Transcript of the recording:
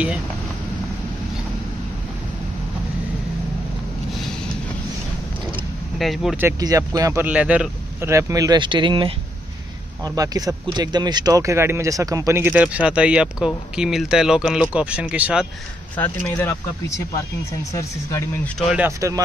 है। Dashboard check कीजिए, आपको यहाँ पर लेदर रैप मिल रहा है स्टीयरिंग में और बाकी सब कुछ एकदम स्टॉक है गाड़ी में, जैसा कंपनी की तरफ से आता है। ये आपको की मिलता है लॉक अनलॉक का ऑप्शन के साथ। साथ ही में इधर आपका पीछे पार्किंग सेंसर इस गाड़ी में इंस्टॉल्ड है। आफ्टर।